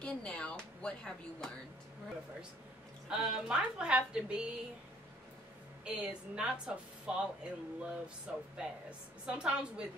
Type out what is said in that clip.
And now, what have you learned? First. Mine will have to be is not to fall in love so fast. Sometimes with